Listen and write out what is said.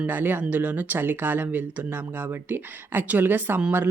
ఉండాలి. అందులోనూ చలికాలం వెళ్తున్నాం కాబట్టి. యాక్చువల్గా సమ్మర్లో.